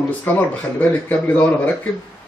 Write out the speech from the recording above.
السكانر بخلي بالي الكابل ده وأنا بركب.